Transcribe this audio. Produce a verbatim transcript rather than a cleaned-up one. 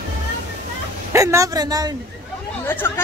No, frenar. No chocar.